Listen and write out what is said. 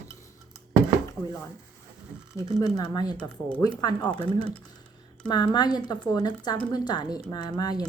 โอ้ยร้อน นี่เพื่อนๆมาม่าเย็นตาโฟอุ้ยควันออกเลยเพื่อนๆมาม่าเย็นตาโฟนะจ๊ะเพื่อนๆจ๋านี่มาม่าเย็น